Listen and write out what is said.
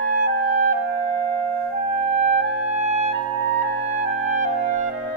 (no speech)